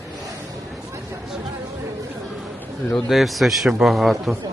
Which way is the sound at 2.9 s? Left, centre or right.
Centre.